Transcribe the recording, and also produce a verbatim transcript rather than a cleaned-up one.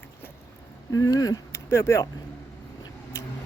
อืม เปรี้ยวๆ